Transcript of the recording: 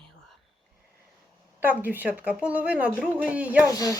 Так, дівчатка, 1:30, я вже.